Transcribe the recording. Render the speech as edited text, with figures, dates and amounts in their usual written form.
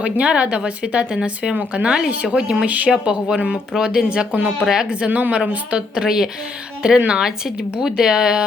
Дня, рада вас вітати на своєму каналі. Сьогодні ми ще поговоримо про один законопроект за номером 103-13. Буде